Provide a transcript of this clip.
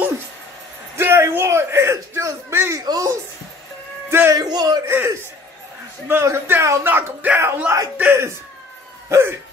Day one, it's just me, Oos. Day one ish. Knock him down like this. Hey.